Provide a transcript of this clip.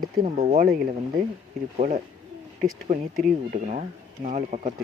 அடுத்து நம்ம ஓலைகளை வந்து இது போல் ட்விஸ்ட் பண்ணி திருவி விட்டுக்கணும் நாலு பக்கத்துக்கு.